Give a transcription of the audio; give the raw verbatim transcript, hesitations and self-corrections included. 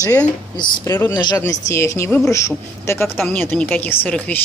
Из природной жадности я их не выброшу, так как там нету никаких сырых вещей.